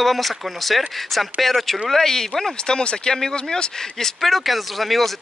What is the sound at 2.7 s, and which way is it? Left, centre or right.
Speech, left.